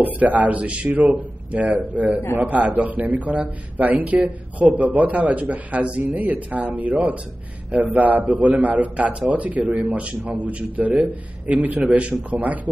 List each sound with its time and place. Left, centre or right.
0.0 s a man's voice: right